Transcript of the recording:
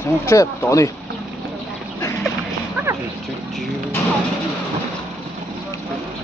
Thleng tep tawh a ni.